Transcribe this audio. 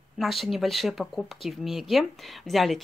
Наши небольшие покупки в Меге. Взяли.